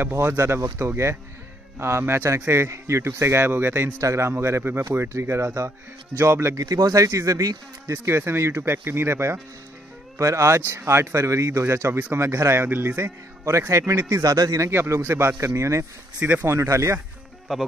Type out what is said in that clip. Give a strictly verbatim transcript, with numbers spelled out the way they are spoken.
बहुत ज़्यादा वक्त हो गया है। आ, मैं अचानक से यूट्यूब से गायब हो गया था, इंस्टाग्राम वगैरह पे मैं पोएट्री कर रहा था, जॉब लग गई थी, बहुत सारी चीज़ें थी जिसकी वजह से मैं यूट्यूब पे एक्टिव नहीं रह पाया। पर आज आठ फरवरी दो हज़ार चौबीस को मैं घर आया हूँ दिल्ली से, और एक्साइटमेंट इतनी ज़्यादा थी ना कि आप लोगों से बात करनी है। मैंने सीधे फ़ोन उठा लिया, पापा।